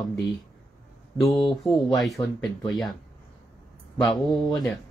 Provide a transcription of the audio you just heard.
ดี ดูผู้วายชนม์เป๋นตั๋วอย่าง ว่า โอ้ เนี่ย